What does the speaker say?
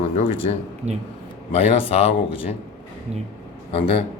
여기지? 네. 마이너스 4하고 그지? 네. 안 돼?